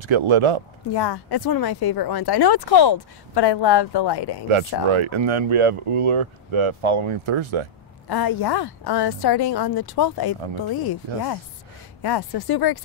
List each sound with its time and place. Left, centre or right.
0.0 s speech: right
0.9 s a woman's voice: left
4.5 s speech: right
8.1 s a woman's voice: left
12.0 s a woman's voice: left